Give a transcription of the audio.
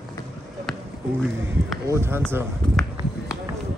Ui, oh Tanzer.